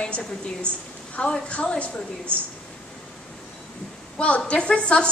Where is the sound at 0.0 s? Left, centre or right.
Centre.